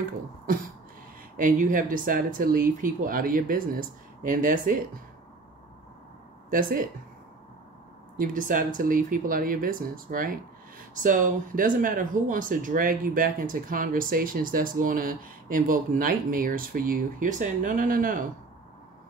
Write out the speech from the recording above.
And you have decided to leave people out of your business. And that's it. That's it. You've decided to leave people out of your business, right? So it doesn't matter who wants to drag you back into conversations that's going to invoke nightmares for you. You're saying, no, no, no, no.